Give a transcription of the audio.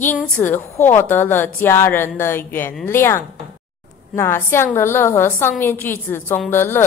因此获得了家人的原谅。哪项的乐和上面句子中的乐？